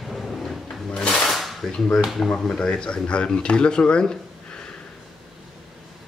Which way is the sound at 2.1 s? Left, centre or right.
Centre.